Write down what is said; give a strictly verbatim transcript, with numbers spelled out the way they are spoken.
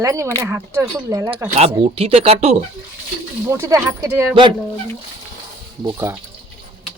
লেলানি মানে হাতটা খুব লেলা তা কাটছে। বটিতে কাটো। বটিতে হাত কেটে যাওয়ার But- ভয় লাগে। বোকা।